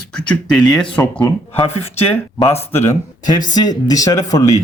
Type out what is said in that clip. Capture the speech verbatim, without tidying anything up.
Küçük deliğe sokun. Hafifçe bastırın. Tepsi dışarı fırlayacak.